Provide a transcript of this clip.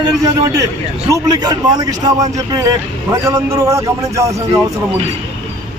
నడిచేటువంటి డూప్లికేట్ బాలకృష్ణ అని చెప్పి ప్రజలందరూ కూడా గమనించాల్సిన అవసరం ఉంది.